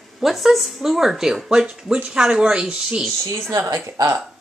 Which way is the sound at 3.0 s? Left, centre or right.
Centre.